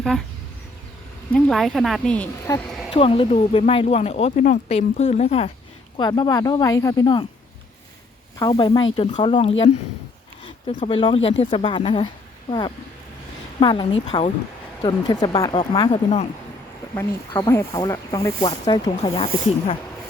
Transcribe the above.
ค่ะ ยังหลายขนาดนี้ ถ้าช่วงฤดูใบไม้ร่วงเนี่ยโอ้ยพี่น้องเต็มพื้นเลยค่ะ กวาดมาบาดเอาไว้ค่ะพี่น้อง เผาใบไม้จนเขาร้องเรียน จนเขาไปร้องเรียนเทศบาลนะคะ ว่าบ้านหลังนี้เผาจนเทศบาลออกมาค่ะพี่น้องบัดนี้เขาไม่ให้เผาแล้วต้องได้กวาดใส่ถุงขยะไปทิ้งค่ะ